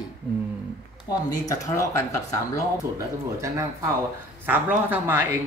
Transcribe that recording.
อืม ป้อมนี้จะทะเลาะกันกับสามล้อสุดแล้วตำรวจจะนั่งเฝ้าสามล้อถ้ามาเอง